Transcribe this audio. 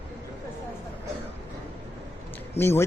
มีหัว